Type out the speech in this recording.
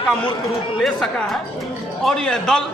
का मूर्त रूप ले सका है और यह दल।